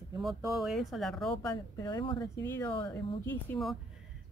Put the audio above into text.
Se quemó todo eso, la ropa, pero hemos recibido muchísimo.